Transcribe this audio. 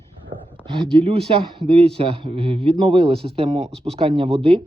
Ділюся, дивіться, відновили систему спускання води.